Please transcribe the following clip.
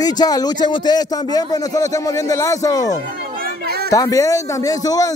Bicha, luchen ustedes también, pues nosotros estamos viendo el lazo. También, suban.